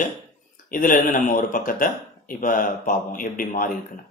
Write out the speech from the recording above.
இதுல இருந்து நம்ம ஒரு பக்கத்தை இப்போ பார்ப்போம் எப்படி மாறி இருக்குன்னு.